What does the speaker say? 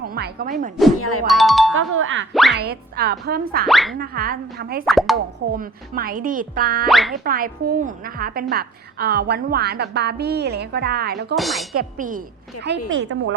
ของไหมก็ไม่เหมือนกัน มีอะไร ด้วย บ้างคะ ก็คืออ่ะไหมเพิ่มสันนะคะทำให้สันโด่งคม ไหมดีดปลายให้ปลายพุ่งนะคะ เป็นแบบหวานหวานๆแบบบาร์บี้อะไรเงี้ยก็ได้ แล้วก็ไหมเก็บปีก เก็บปีก ให้ปีกจมูก